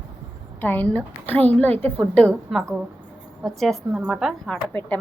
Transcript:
ట్రైన్లో అయితే ఫుడ్ మాకు వచ్చేస్తుంది అనమాట. ఆర్డర్ పెట్టాము.